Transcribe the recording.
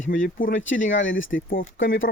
म्हणजे पूर्ण चिलिंग आले दिसते. कमी.